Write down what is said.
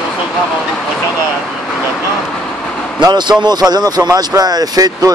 Nós estamos fazendo a filmagem para efeito.